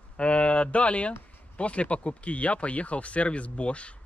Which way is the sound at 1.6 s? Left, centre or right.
Left.